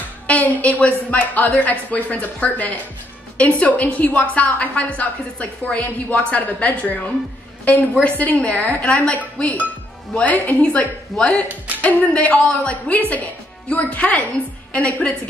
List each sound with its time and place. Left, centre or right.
0.3 s a woman's voice: left
11.4 s a woman's voice: centre
11.8 s a woman's voice: left